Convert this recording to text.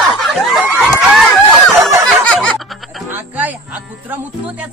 अरे हा काय, हा कुत्रा मुततो त्या.